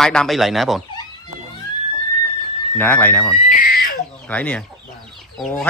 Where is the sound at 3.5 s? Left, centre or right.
Left.